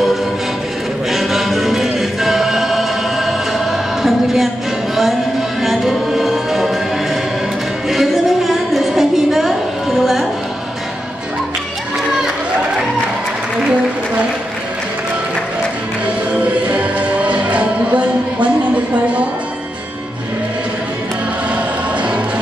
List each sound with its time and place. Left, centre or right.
1.1 s music: centre
5.6 s music: centre
7.9 s a sound: centre
16.6 s music: right